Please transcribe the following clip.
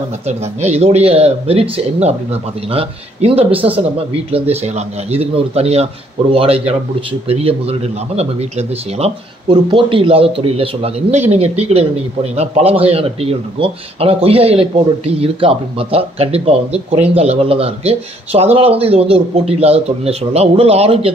Method தாங்க. இதோடைய merits என்ன அப்படின்னு பார்த்தீங்கன்னா, இந்த பிஸ்னஸை நம்ம வீட்டிலேருந்தே செய்யலாங்க. இதுக்குன்னு ஒரு தனியாக ஒரு வாடகைக்கு இடம் பிடிச்சி பெரிய முதலீடு இல்லாமல் நம்ம வீட்டிலேருந்தே செய்யலாம். ஒரு போட்டி இல்லாத தொழிலே சொல்லாங்க. இன்றைக்கி நீங்கள் டீ கடையில் நீங்கள் போனீங்கன்னா பல வகையான டீகள் இருக்கும். ஆனால் கொய்யா இலை போடுற டீ இருக்கா அப்படின்னு பார்த்தா கண்டிப்பாக வந்து குறைந்த லெவலில் தான் இருக்குது. ஸோ அதனால் வந்து இது வந்து ஒரு போட்டி இல்லாத தொழிலே சொல்லலாம். உடல் ஆரோக்கியத்தை